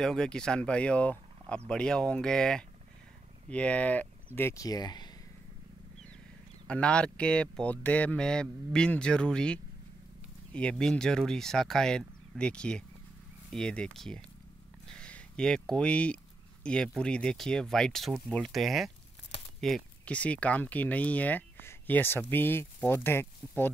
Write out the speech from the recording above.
होंगे किसान भाइयों, आप बढ़िया होंगे। ये देखिए अनार के पौधे में बिन जरूरी, ये बिन जरूरी शाखा है। देखिए, ये देखिए, ये पूरी देखिए वाइट सूट बोलते हैं, ये किसी काम की नहीं है। ये सभी पौधे।